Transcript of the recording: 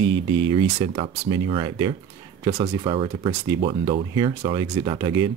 See the recent apps menu right there, just as if I were to press the button down here. So I'll exit that again.